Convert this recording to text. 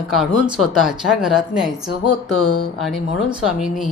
काढून स्वतःच्या घरात न्यायचं होतं आणि म्हणून स्वामींनी.